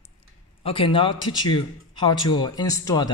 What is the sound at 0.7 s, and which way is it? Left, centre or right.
A man's voice, centre.